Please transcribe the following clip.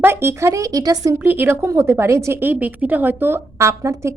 বা এখানে এটা সিম্পলি এরকম হতে পারে যে এই ব্যক্তিটা হয়তো আপনার থেকে।